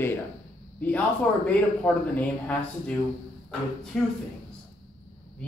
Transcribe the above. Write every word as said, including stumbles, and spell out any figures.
Beta. The alpha or beta part of the name has to do with two things. The